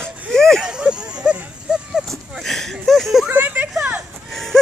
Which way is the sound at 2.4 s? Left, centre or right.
Centre.